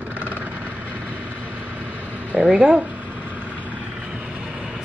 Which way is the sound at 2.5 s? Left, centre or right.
Centre.